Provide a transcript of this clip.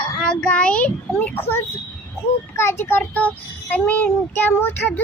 गाई आम्ही खूप खूप काळजी करतो. आम्ही त्या मोठा.